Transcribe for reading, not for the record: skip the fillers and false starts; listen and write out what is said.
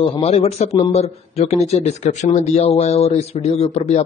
तो हमारे WhatsApp number जो कि नीचे डिस्क्रिप्शन में दिया हुआ है और इस वीडियो के ऊपर भी आप।